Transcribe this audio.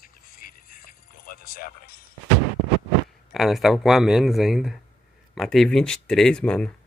Ah, nós tava com um a menos ainda. Matei 23, mano.